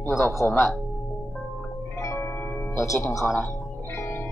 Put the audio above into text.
อยู่กับผมอะอย่าคิดถึงเขานะ